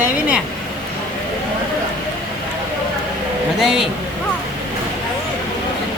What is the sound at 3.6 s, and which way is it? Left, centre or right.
Speech, centre.